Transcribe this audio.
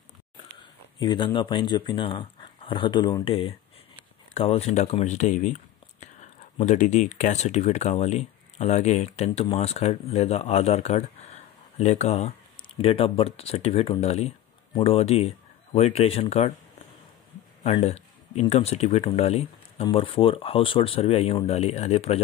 ఈ విధంగా పైన చెప్పిన అర్హతలు ఉంటే కావాల్సిన డాక్యుమెంట్స్ అయితే ఇవి. మొదటిది క్యాస్ట్ సర్టిఫికేట్ కావాలి. అలాగే 10th marks card లేదా ఆధార్ కార్డ్ లేక date of birth certificate ఉండాలి. మూడవది white ration card and income certificate ఉండాలి. Number 4 house hold survey అయ్యి ఉండాలి. అదే ప్రజా.